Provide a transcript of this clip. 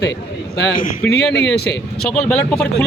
পিনিয়ে নিয়ে এসে সকল ব্যালট পেপার খুলে।